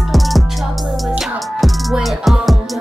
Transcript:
Chocolate with.